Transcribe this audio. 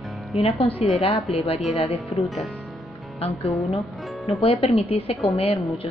y una considerable variedad de frutas, aunque uno no puede permitirse comer muchos.